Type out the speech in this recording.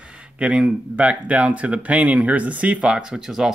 Getting back down to the painting, here's the Seafox, which is all